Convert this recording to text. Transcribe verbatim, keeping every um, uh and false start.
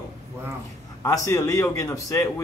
Wow. I see a Leo getting upset with.